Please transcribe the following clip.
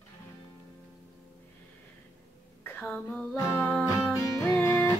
Come along with.